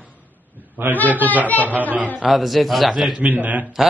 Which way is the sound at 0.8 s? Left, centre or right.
Right.